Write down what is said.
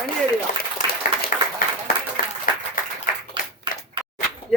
தனி ஏரியா.